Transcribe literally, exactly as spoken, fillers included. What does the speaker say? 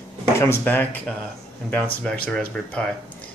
It comes back uh, and bounces back to the Raspberry Pi.